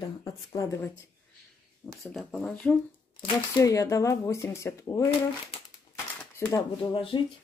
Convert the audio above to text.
Да, отскладывать. Вот сюда положу. За все я дала 80 евро. Сюда буду ложить.